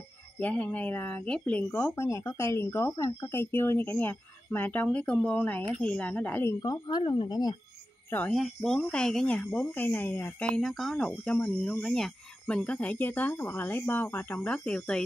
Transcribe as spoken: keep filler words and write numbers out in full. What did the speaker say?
Dạ hàng này là ghép liền cốt cả nhà, có cây liền cốt ha, có cây chưa nha cả nhà. Mà trong cái combo này thì là nó đã liền cốt hết luôn nè cả nhà. Rồi ha, bốn cây cả nhà, bốn cây này là cây nó có nụ cho mình luôn cả nhà. Mình có thể chơi Tết hoặc là lấy bo hoặc là trồng đất đều tùy.